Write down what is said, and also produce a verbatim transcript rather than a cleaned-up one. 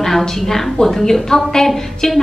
Áo chính hãng của thương hiệu Top mười. Chiếc